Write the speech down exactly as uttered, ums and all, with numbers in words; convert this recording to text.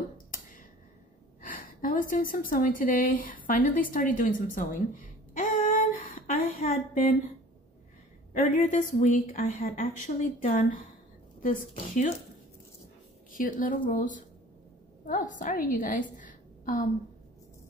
I was doing some sewing today, finally started doing some sewing, and I had been, earlier this week, I had actually done this cute, cute little rose. Oh, sorry you guys. Um,